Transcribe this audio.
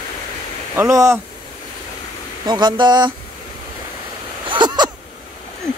얼른 와. 형 간다.